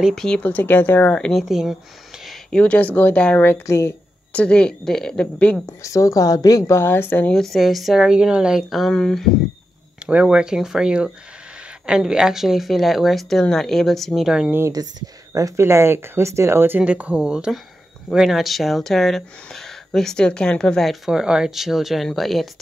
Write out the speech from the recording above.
People together or anything. You just go directly to the big so-called big boss and you'd say, sir, you know, like, we're working for you and we actually feel like we're still not able to meet our needs. We feel like we're still out in the cold. We're not sheltered. We still can't provide for our children, but yet.